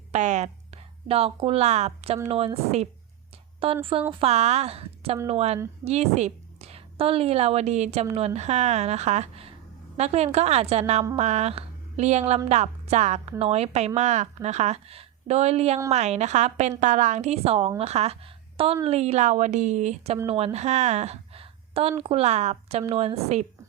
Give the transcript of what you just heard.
18 ดอกกุหลาบจำนวน 10 ต้นเฟื่องฟ้าจำนวน 20 ต้นลีลาวดีจำนวน 5 นะคะ นักเรียนก็อาจจะนำมาเรียงลำดับจากน้อยไปมากนะคะ โดยเรียงใหม่นะคะเป็นตารางที่ 2 นะคะ ต้นลีลาวดีจำนวน 5 ต้นกุหลาบจำนวน 10